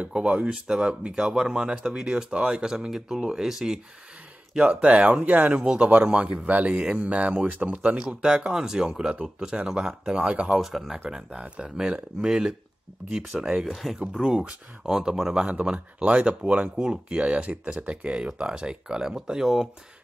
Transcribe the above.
Kova ystävä, mikä on varmaan näistä videoista aikaisemminkin tullut esiin. Ja tää on jäänyt multa varmaankin väliin, en mä muista, mutta niinku tää kansi on kyllä tuttu. Sehän on vähän tämä aika hauskan näköinen tää, että Mel Gibson, ei kun Brooks on tommonen vähän tommonen laitapuolen kulkija ja sitten se tekee jotain seikkailee. Mutta joo,